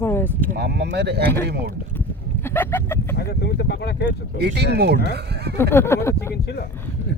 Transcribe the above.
মাম্মামের angry mode. আচ্ছা, তুমি তো পাকোড়া খেয়েছো তো? Eating mode. হ্যাঁ? তোমাদের চিকেন ছিল?